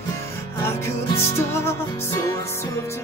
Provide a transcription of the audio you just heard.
I couldn't stop, so I swerved.